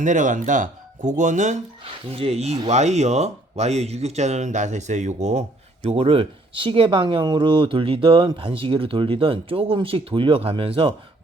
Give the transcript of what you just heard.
내려간다. 그거는 이제 이 와이어 유격자는 나사 있어요. 요거를 시계 방향으로 돌리던 반시계로 돌리던 조금씩 돌려가면서.